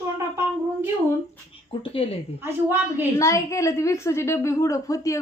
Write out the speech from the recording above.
तोंडा पांघरून घेऊन कुठं केलंय ते? अशी वाफ घ्यायची. नाही केलं ती विक्सची डब्बी हुडक होती.